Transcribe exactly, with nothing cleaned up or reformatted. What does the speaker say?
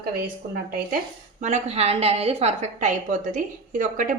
వేసుకున్నట్టయితే మనకు హ్యాండ్ అనేది పర్ఫెక్ట్ అయిపోతుంది. ఇది ఒక్కటి.